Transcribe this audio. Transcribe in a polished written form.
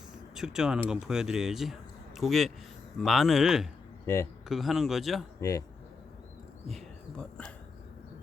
측정하는 건 보여드려야지. 그게 마늘 예. 그거 하는 거죠? 예. 예, 뭐.